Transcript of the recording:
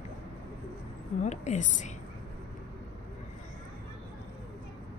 और ऐसे।